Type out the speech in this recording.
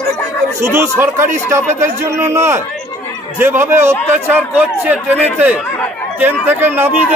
শুধু সরকারি স্টাফেদের জন্য নয়, যেভাবে অত্যাচার করছে ট্রেনেতে, ট্রেন থেকে নামিয়ে।